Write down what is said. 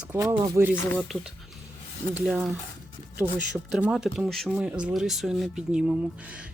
Склала, вирізала тут для того, щоб тримати, тому що ми з Ларисою не піднімемо.